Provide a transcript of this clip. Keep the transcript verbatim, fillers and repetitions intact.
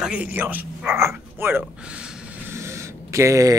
Aquí, Dios. ¡Ah! Muero. Que...